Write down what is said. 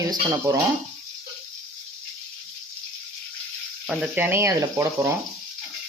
Use பண்ண போகிறோம். அந்த தினையை அதில் போட போகிறோம்.